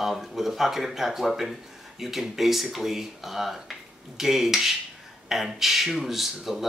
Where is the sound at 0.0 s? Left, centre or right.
Centre.